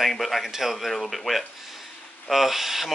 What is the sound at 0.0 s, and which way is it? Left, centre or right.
Speech, centre.